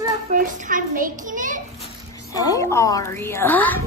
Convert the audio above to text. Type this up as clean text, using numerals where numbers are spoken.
Our first time making it. Hey, Aria.